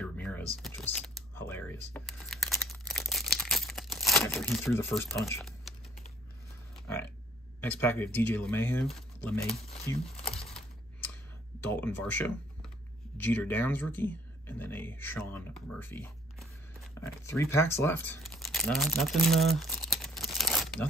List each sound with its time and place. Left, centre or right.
0.0 s typing: centre
0.6 s a sound: centre
7.6 s speech: centre
9.5 s crumpling: centre
11.6 s speech: centre